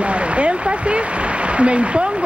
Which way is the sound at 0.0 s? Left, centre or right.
Right.